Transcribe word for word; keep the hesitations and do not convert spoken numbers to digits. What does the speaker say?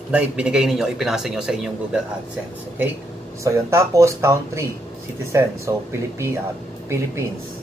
Na ibinigay ninyo, ipinasa nyo sa inyong Google AdSense. Okay? So, yun. Tapos, country, citizen. So, Pilipi, uh, Philippines.